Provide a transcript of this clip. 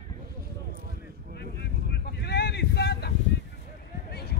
Pa kreni sada!